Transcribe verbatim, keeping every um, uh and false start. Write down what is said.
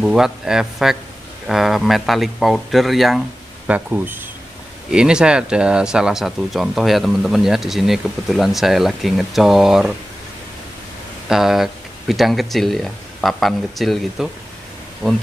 Membuat efek e, metallic powder yang bagus. Ini saya ada salah satu contoh ya teman-teman ya. Di sini kebetulan saya lagi ngecor eh, bidang kecil ya, papan kecil gitu. Untuk